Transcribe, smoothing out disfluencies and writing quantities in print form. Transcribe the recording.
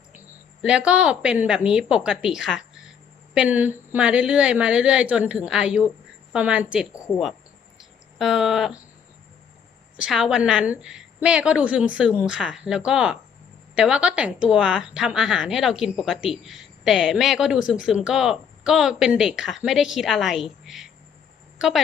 แล้วก็เป็นแบบนี้ปกติค่ะ เป็นมาเรื่อยๆมาเรื่อยๆจนถึงอายุประมาณ7 ขวบ เช้าวันนั้นแม่ก็ดูซึมๆค่ะแล้วก็แต่ว่าก็แต่งตัวทำอาหารให้เรากินปกติแต่แม่ก็ดูซึมๆก็เป็นเด็กค่ะไม่ได้คิดอะไร ก็ไป